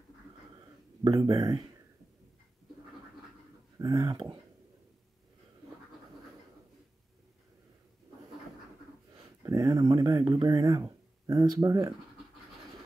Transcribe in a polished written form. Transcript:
Blueberry, and apple. Banana, money bag, blueberry, and apple. That's about it.